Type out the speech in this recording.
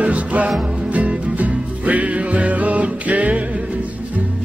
Three little kids.